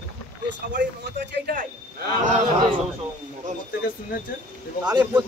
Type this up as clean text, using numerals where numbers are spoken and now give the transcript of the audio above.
তো সবারই মত আছে এটাই? প্রত্যেকে শুনেছে। তাহলে।